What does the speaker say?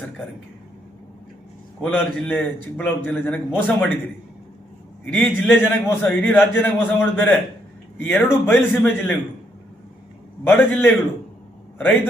ಸರ್ಕಾರಕ್ಕೆ. ಕೋಲಾರ ಜಿಲ್ಲೆ, ಚಿಕ್ಕಬಳ್ಳಾಪುರ ಜಿಲ್ಲೆ ಜನಕ್ಕೆ ಮೋಸ ಮಾಡಿದ್ದೀರಿ. ಇಡೀ ಜಿಲ್ಲೆ ಜನಕ್ಕೆ ಮೋಸ, ಇಡೀ ರಾಜ್ಯ ಜನಕ್ಕೆ ಮೋಸ ಮಾಡೋದು ಬೇರೆ. ಈ ಎರಡು ಬಯಲುಸೀಮೆ ಜಿಲ್ಲೆಗಳು, ಬಡ ಜಿಲ್ಲೆಗಳು, ರೈತರು.